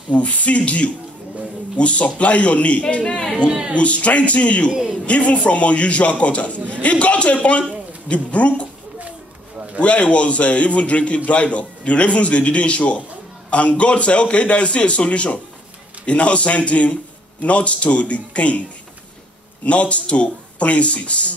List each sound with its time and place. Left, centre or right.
0.1 s a man's voice: left
9.8 s a man's voice: left
19.6 s a man's voice: left